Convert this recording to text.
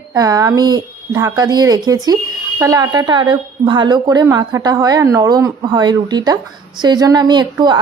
আমি ঢাকা দিয়ে রেখেছি, তাহলে আটাটা আরও ভালো করে মাখাটা হয় আর নরম হয় রুটিটা। সেই জন্য আমি একটু।